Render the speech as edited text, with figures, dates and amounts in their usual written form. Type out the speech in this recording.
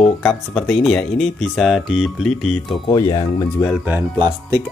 Cup seperti ini ya, ini bisa dibeli di toko yang menjual bahan plastik.